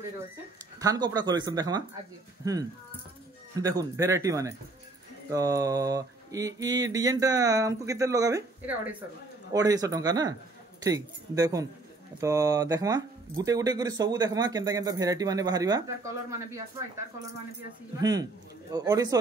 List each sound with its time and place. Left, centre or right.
0.7 s speech: centre
3.6 s speech: centre
18.7 s speech: centre